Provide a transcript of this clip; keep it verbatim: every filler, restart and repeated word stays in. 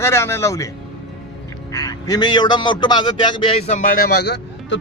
आणायला लावली. हे मी एवढं मोठं माझं त्याग बी आहे सांभाळण्यामागं तर.